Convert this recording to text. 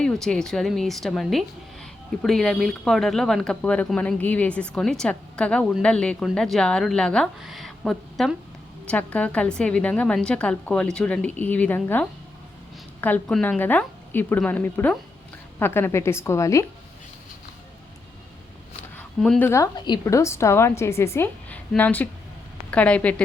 Use చేయొచ్చు, అది మీ ఇష్టం అండి. ఇప్పుడు ఇలా మిల్క్ పౌడర్లో 1 కప్ వరకు మనం గీ వేసేసుకొని చక్కగా ఉండలు లేకుండా జారులాగా మొత్తం చక్కగా కలిసే విధంగా మంచిగా కలుపుకోవాలి. చూడండి, ఈ విధంగా కలుపుకున్నాం కదా. ఇప్పుడు మనం పక్కన పెట్టేసుకోవాలి. ముందుగా ఇప్పుడు స్టవ్ ఆన్ చేసేసి నాన్ స్టిక్ కడాయి.